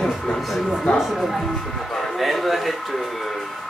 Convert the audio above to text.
Then I had to.